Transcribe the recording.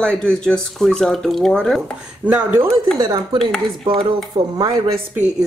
All I do is just squeeze out the water. Now, the only thing that I'm putting in this bottle for my recipe is